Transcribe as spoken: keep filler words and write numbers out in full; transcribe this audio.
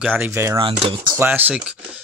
Bugatti Veyron, the classic.